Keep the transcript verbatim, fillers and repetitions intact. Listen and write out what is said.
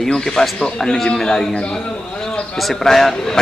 के पास तो अन्य जिम्मेदारियां भी हैं, जैसे प्राय।